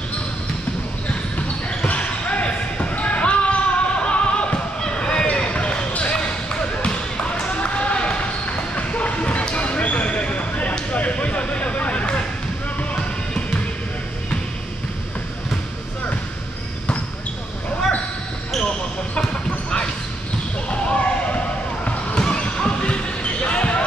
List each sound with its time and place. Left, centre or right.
1.9 s basketball bounce: left
10.9 s a sound: left
20.9 s basketball bounce: left